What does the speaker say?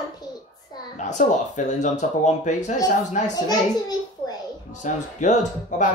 Pizza. That's a lot of fillings on top of one pizza. It sounds nice to me. It's actually three. It sounds good. What about